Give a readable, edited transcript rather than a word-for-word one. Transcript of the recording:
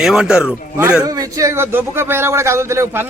ఏమంటారు మీరు? దొబ్బుకపోయినా కూడా కదులుతలేవు.